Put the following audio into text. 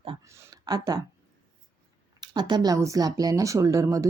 आता ब्लाऊजला आपल्याला शोल्डरमधून.